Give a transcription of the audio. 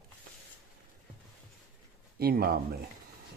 I mamy.